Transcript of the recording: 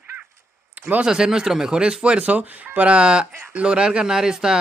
Vamos a hacer nuestro mejor esfuerzo para lograr ganar esta.